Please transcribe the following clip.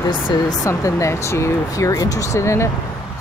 This is something that you, if you're interested in it,